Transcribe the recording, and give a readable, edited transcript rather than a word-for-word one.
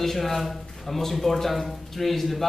Traditional and most important tree is the.